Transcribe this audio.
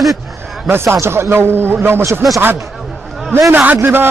بس عشان لو ما شفناش عدل، لقينا عدل بقى.